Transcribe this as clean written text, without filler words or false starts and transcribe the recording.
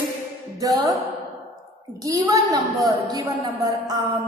The given number are.